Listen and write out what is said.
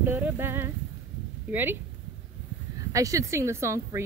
You ready? I should sing the song for you.